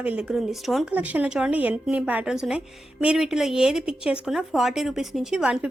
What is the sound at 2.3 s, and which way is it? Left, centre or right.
A woman's voice, centre.